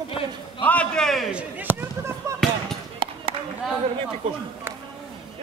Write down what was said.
Haide!